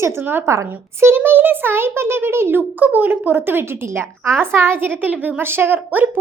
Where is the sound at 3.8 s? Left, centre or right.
Right.